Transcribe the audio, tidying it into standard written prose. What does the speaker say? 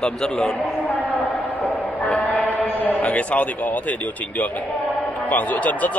Tâm rất lớn. Hàng ghế sau thì có thể điều chỉnh được này. Khoảng duỗi chân rất rộng.